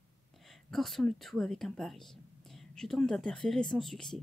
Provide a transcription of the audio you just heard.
Corsant le tout avec un pari. Je tente d'interférer sans succès.